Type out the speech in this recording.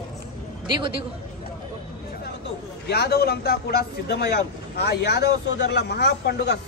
దిగు దిగు. యాదవులంతా కూడా సిద్ధమయ్యారు. ఆ యాదవ సోదరుల మహా పండుగ.